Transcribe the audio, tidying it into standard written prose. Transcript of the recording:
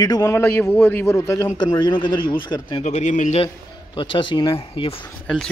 3-2-1 वाला ये वो लीवर होता है जो हम कन्वर्जनों के अंदर यूज़ करते हैं, तो अगर ये मिल जाए तो अच्छा सीन है। ये LCD।